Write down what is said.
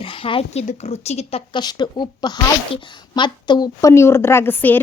ಹಾಕಿ ಇದಕ್ಕೆ ರುಚಿಗೆ ತಕ್ಕಷ್ಟು ಉಪ್ಪು ಹಾಕಿ ಮತ್ತು ಉಪ್ಪನ್ನು ಇವ್ರದ್ರಾಗ ಸೇರಿ.